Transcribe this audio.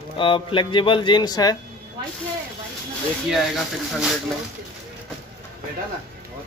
Flexible jeans है। एक ही आएगा 600 में।